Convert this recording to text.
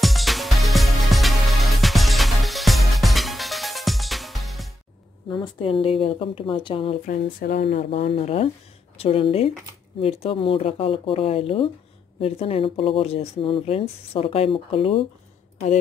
నమస్తే అండి, welcome to my channel friends. ఎలా ఉన్నారు? బాగున్నారా? చూడండి, వీటితో మూడు రకాల కూరగాయలు వీటితో నేను పుల్లగూర చేస్తున్నాను ఫ్రెండ్స్. సొరకాయ ముక్కలు, అదే.